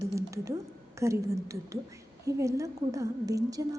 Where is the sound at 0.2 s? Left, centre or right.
Centre.